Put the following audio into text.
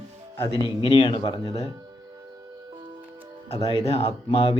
അതിനെ ഇങ്ങനെയാണ് പറഞ്ഞത്. അതായത് ആത്മാവിനെ.